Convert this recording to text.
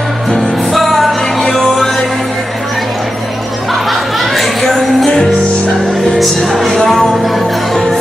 Finding your way. Make a nest, sit alone.